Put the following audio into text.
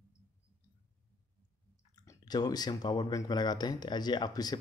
जब इसे हम पावर बैंक में लगाते हैं तो एज आप इसे।